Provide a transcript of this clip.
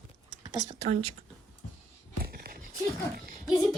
Пес патрончик. Я.